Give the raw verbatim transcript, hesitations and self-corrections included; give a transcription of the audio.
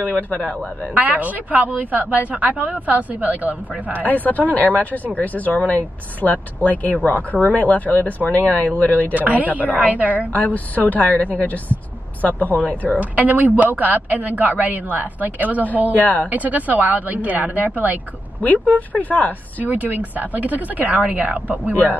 Went to bed at eleven. so. I actually probably felt, by the time, I probably fell asleep at like eleven forty-five. I slept on an air mattress in Grace's dorm and I slept like a rock. Her roommate left early this morning and I literally didn't wake up at all. I didn't hear either. I was so tired. I think I just slept the whole night through. And then we woke up and then got ready and left. Like it was a whole, yeah. It took us a while to like mm-hmm. get out of there, but like we moved pretty fast. We were doing stuff. Like it took us like an hour to get out, but we were yeah.